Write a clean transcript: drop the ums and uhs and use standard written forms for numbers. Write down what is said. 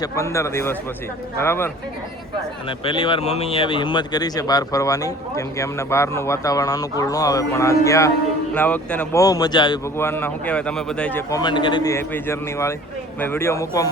15 દિવસ પછી, બરાબર? અને પહેલી વાર મમ્મીએ એવી હિંમત કરી છે બહાર ફરવાની, કેમ કે એમને બહારનું વાતાવરણ અનુકૂળ ન આવે, પણ આજ ગયા અને આ વખતે એને બહુ મજા આવી. ભગવાનના શું કહેવાય, તમે બધા જે કોમેન્ટ કરી હતી હેપી જર્ની વાળી, મેં વિડીયો મૂકવા.